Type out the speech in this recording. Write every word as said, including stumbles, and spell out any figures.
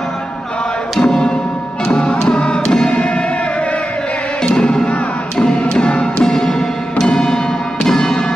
(no speech)